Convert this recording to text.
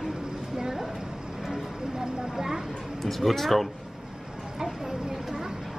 It's a good scone.